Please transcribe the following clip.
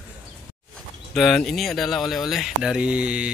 Dan ini adalah oleh-oleh dari